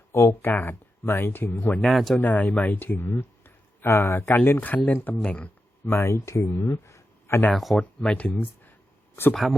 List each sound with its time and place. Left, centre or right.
0.1 s speech: left
1.8 s speech: centre
2.2 s speech: centre
4.5 s speech: left
5.8 s speech: left
7.5 s speech: centre
7.8 s speech: centre
9.3 s speech: centre